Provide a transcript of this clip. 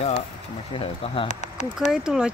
Kuv khawb ib tug los.